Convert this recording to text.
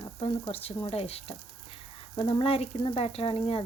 അപ്പം കുറച്ചും കൂടെ ഇഷ്ടം. അപ്പോൾ നമ്മൾ അരയ്ക്കുന്ന ബാറ്ററാണെങ്കിൽ.